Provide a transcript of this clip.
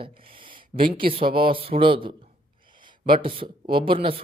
ಬೆಂಕಿ ಸ್ವಭಾವ ಸುಡೋದು. ಬಟ್ ಒಬ್ಬರನ್ನ.